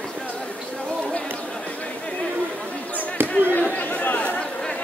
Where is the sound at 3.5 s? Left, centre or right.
Left.